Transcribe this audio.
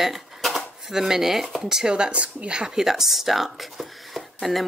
It for the minute until you're happy that's stuck, and then